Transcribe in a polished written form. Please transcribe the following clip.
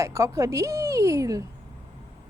Like crocodile.